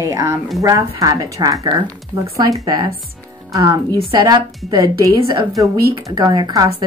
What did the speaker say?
A rough habit tracker looks like this. You set up the days of the week going across the